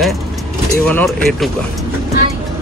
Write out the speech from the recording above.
है A1 और A2 का।